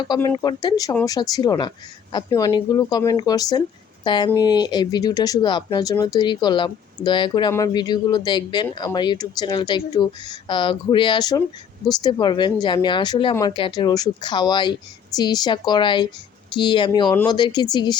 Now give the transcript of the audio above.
Comment করতেন, সমস্যা ছিল না। আপনি অনেকগুলো কমেন্ট করছেন, তাই আমি এই ভিডিওটা শুধু আপনার জন্য তৈরি করলাম। দয়া করে আমার ভিডিওগুলো দেখবেন, আমার ইউটিউব চ্যানেলটা একটু ঘুরে আসুন, বুঝতে পারবেন যে আমি আসলে আমার ক্যাটের ওষুধ খাওয়াই, চিকিৎসা করাই, কি আমি অন্যদেরকে চিকিৎসা।